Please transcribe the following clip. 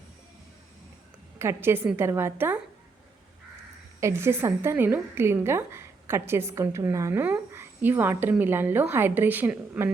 Cut చేసిన తర్వాత edges అంతా నేను క్లీన్గా కట్ చేసుకుంటున్నాను. ఈ వాటర్ మిలాన్లో హైడ్రేషన్.